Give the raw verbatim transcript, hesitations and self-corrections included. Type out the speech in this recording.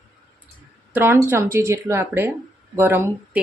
ત્રણ ચમચી જેટલું આપણે ગરમ તેલ.